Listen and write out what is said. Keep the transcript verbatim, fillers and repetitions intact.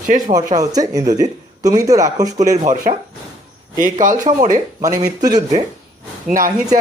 শেষ ভরসা হচ্ছে ইন্দ্রজিৎ। তুমি তো রাক্ষস কুলের ভরসা। এ কাল সমরে, মানে মৃত্যুযুদ্ধে, নাহি।